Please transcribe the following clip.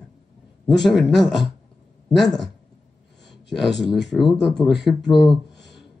No saben nada, nada. O sea, se les pregunta, por ejemplo,